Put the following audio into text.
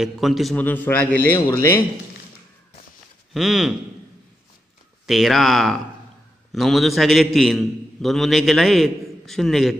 29मधून 16 गेले, उरले 13. 9मधून 6 गेले 3, 2मधून 1 गेला 1, 0 घेतला.